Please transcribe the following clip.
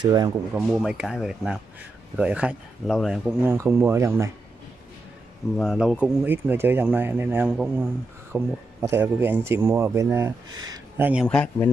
Xưa em cũng có mua mấy cái về Việt Nam gửi cho khách, lâu rồi em cũng không mua ở dòng này, và lâu cũng ít người chơi dòng này nên em cũng không mua. Có thể là quý vị anh chị mua ở bên các anh em khác bên.